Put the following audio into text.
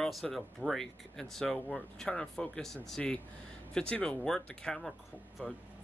Or else it'll break. And so we're trying to focus and see if it's even worth the camera.